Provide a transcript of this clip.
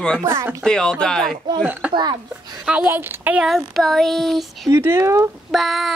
Ones, they all die. I like bugs. I like boys. You do? Bye.